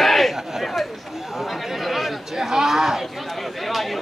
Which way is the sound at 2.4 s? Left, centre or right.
Centre.